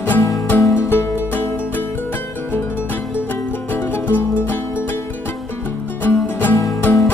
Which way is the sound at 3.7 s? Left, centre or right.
Left.